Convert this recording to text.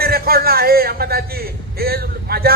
रेकॉर्डला आहे अंबादासजी, हे माझ्या.